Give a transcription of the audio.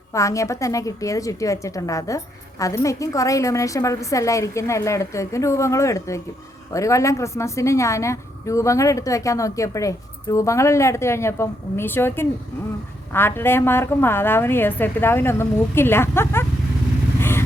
വാങ്ങിയപ്പോൾ തന്നെ കിട്ടിയത് ചുറ്റി വെച്ചിട്ടുണ്ട്. അതും വെക്കും. കുറേ ഇലുമിനേഷൻ ബൾബ്സ് എല്ലാം ഇരിക്കുന്ന എല്ലാം എടുത്ത് വെക്കും, രൂപങ്ങളും എടുത്ത് വെക്കും. ഒരു കൊല്ലം ക്രിസ്മസിന് ഞാൻ രൂപങ്ങൾ എടുത്ത് വെക്കാൻ നോക്കിയപ്പോഴേ രൂപങ്ങളെല്ലാം എടുത്തു കഴിഞ്ഞപ്പം ഉണ്ണീശോയ്ക്കും ആട്ടിടയന്മാർക്കും മാതാവിനും യേസേപ്പിതാവിനും ഒന്നും മൂക്കില്ല.